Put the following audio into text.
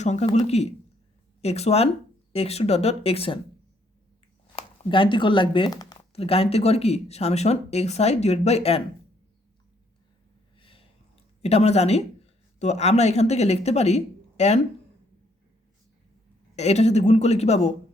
সংখ্যাগুলো কি? X one, x two dot dot x n। গাণিতিক গড় লাগবে, তাহলে গাণিতিক গড় কি? Summation x I divide by n, এটা আমরা জানি। তো আমরা এখান থেকে লিখতে পারি এন, এটার সাথে গুণ করলে কী পাবো?